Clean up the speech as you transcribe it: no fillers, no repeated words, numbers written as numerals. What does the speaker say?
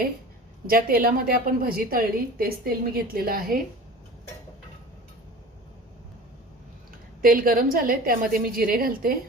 ज्या तेलामध्ये आपण भजी तळली तेच तेल मी घेतलेलं आहे. तेल गरम झाले, त्यामध्ये मी जिरे घालते.